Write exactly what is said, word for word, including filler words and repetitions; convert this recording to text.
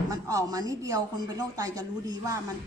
มันออกมานิดเดียวคนเป็นโรคไตจะรู้ดีว่ามัน